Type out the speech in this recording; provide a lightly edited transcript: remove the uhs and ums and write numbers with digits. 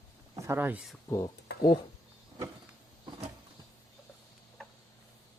살아있을 것 같고.